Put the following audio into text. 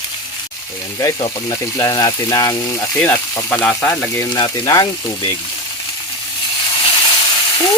So yan guys, so pag natimpla na natin ng asin at pampalasa, lagyan natin ng tubig.